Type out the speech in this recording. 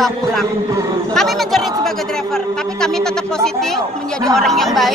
Pulang. Kami menjerit sebagai driver, tapi kami tetap positif menjadi orang yang baik.